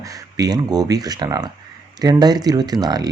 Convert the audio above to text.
PN ഗോപികൃഷ്ണനാണ്. 2024.